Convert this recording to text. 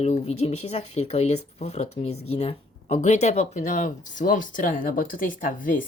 Widzimy się za chwilkę, o ile z powrotem nie zginę. Ogólnie to ja popłynąłem w złą stronę, no bo tutaj jest ta wyspa.